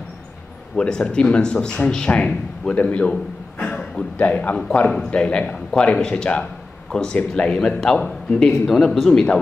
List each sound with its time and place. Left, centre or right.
0.7 s a man's voice: centre